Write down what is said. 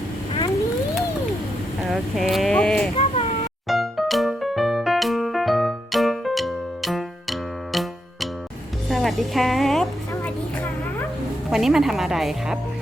อันนี้ โอเค 69 บาท สวัสดีครับ สวัสดีครับ วันนี้มาทำอะไรครับ